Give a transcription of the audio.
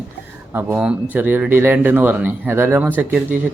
അപ്പോൾ ചെറിയൊരു ഡിലേ ഉണ്ടെന്ന് പറഞ്ഞ്. ഏതായാലും നമ്മൾ സെക്യൂരിറ്റി.